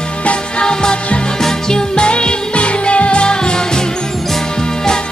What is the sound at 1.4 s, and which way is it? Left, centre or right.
Music, left.